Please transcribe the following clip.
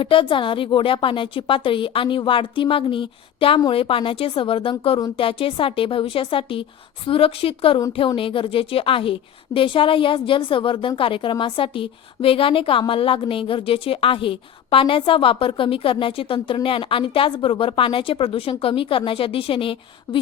घटत जाणारी गोड्या पाण्याची पातळी आणि वाढती मागणी, त्यामुळे पाण्याचे संवर्धन करून त्याचे साठे भविष्यासाठी सुरक्षित करून ठेवणे गरजेचे आहे. देशाला या जलसंवर्धन कार्यक्रमासाठी वेगाने कामाला लागणे गरजेचे आहे. पाण्याचा वापर कमी करण्याचे तंत्रज्ञान आणि त्याचबरोबर पाण्याचे प्रदूषण कमी करण्याच्या दिशेने.